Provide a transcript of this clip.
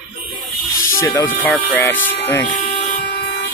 Shit, that was a car crash, I think.